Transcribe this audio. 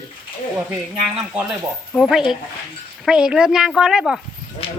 โอ้ พระเอกย่างนำก่อนเลยบ่ โอ้ พระเอก พระเอกเริ่มย่างก่อนเลยบ่